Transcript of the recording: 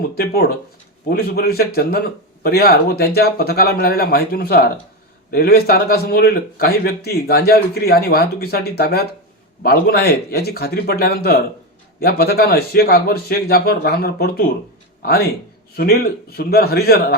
मुत्तेफोड, police उपनिरीक्षक चंदन परिहार व त्यांच्या पथकाला मिळालेल्या माहितीनुसार रेल्वे स्थानकासमोरील काही व्यक्ती गांजा विक्री आणि वाहतुकीसाठी ताब्यात बाळगून आहेत याची खात्री पटल्यानंतर या पथकानं शेख अकबर शेख जाफर राहणार परतूर आणि सुनील सुंदर हरिजन.